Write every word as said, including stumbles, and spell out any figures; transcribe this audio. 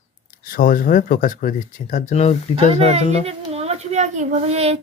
সহজভাবে প্রকাশ করে দিচ্ছি। তার জন্য ডিটেলস করার জন্য নর্মাল ছবি আঁকি, ভাবে যে।